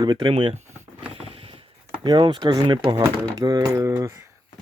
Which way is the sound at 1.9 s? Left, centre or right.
Right.